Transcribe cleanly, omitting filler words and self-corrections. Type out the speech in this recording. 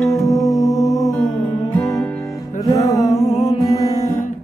रहूं मैं।